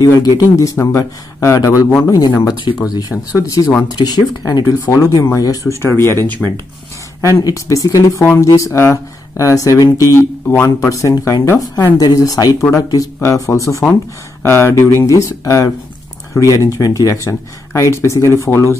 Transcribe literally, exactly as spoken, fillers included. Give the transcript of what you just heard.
You are getting this number uh, double bond in the number three position. So this is one three shift, and it will follow the Meyer-Schuster rearrangement, and it's basically formed this uh, uh, seventy-one percent kind of, and there is a side product is uh, also formed uh, during this uh, rearrangement reaction. Uh, it's basically follows.